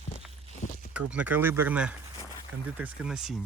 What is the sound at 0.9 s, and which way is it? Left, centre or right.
Speech, centre.